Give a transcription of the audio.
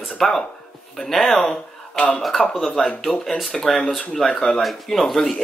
Was about. But now, a couple of like dope Instagrammers who like are like, you know, really